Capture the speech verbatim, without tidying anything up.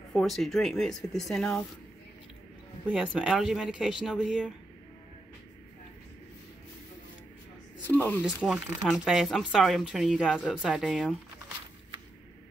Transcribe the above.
Forcey drink mix, fifty cents off. We have some allergy medication over here. Some of them just going through kind of fast. I'm sorry I'm turning you guys upside down.